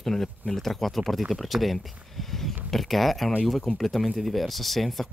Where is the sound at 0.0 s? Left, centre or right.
Centre.